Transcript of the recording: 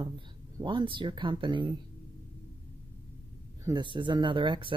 Wants your company. This is another XL.